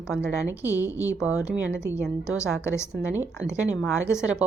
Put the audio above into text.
పొందడానికి ఈ పౌర్ణమి అనేది ఎంతో సహకరిస్తుందని, అందుకని మార్గశిర.